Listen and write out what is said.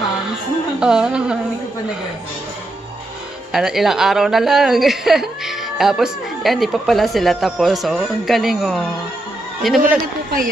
Hindi ko pa nagagawa. Ano, ilang araw na lang. Tapos, yan, di pa pala sila tapos, oh. Ang galing, oh. Hindi naman Na po kayo.